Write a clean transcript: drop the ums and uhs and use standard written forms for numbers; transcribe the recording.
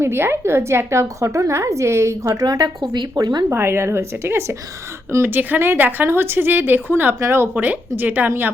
মিডিয়ায় যে একটা ঘটনা, যে এই ঘটনাটা খুবই পরিমাণ ভাইরাল হয়েছে, ঠিক আছে? যেখানে দেখানো হচ্ছে যে দেখুন আপনারা ওপরে, যেটা আমি।